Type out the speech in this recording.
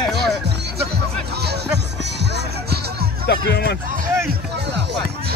Tackle, man.